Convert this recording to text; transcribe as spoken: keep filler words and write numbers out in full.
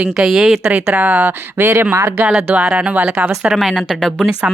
ఇంకా ఏ ఇతర ఇతర వేరే మార్గాల ద్వారానో వాళ్ళకి అవసరమైనంత డబ్బుని.